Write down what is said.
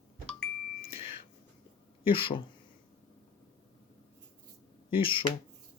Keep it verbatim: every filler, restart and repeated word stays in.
І що? І що?